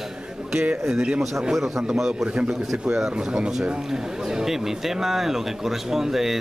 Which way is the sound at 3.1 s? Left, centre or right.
Centre.